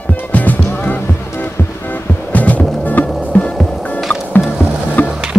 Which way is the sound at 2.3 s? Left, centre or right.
Left.